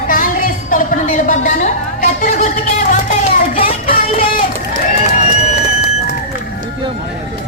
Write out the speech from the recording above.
కాంగ్రెస్ తరపున నిలబడ్డాను. కత్తెర గుర్తుకే ఓటేయాలి. జై కాంగ్రెస్.